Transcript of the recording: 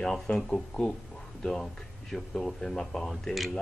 Et enfin Coco, donc je peux refaire ma parenthèse là.